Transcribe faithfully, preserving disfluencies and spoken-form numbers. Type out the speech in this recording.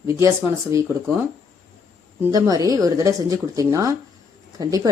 வித்தியாசமான சுவையை கொடுக்கும். இந்த மாதிரி ஒரு தடவை செஞ்சு கொடுத்தீங்கன்னா கண்டிப்பாக.